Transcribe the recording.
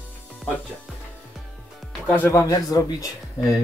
Chodźcie. Pokażę Wam, jak zrobić